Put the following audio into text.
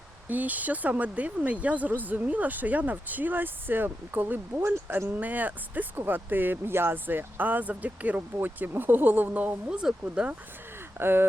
І що саме дивне, я зрозуміла, що я навчилась, коли боль, не стискувати м'язи, а завдяки роботі мого головного мозку, да,